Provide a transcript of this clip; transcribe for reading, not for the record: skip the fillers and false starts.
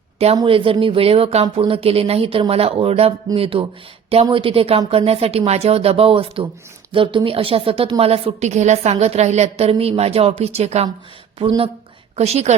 त्यामुळे जर मी वेळेवर काम पूर्ण केले नाही तर मला ओरडा मिळतो. त्यामुळे तिथे काम करण्यासाठी माझ्यावर दबाव असतो. जर तुम्ही अशा सतत मला सुट्टी घ्यायला सांगत राहिल्यात तर मी माझ्या ऑफिसचे काम पूर्ण कशी